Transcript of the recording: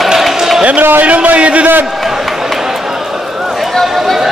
Emre ayrılma 7'den.